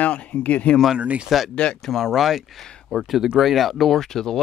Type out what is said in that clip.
Out and get him underneath that deck to my right or to the great outdoors to the left.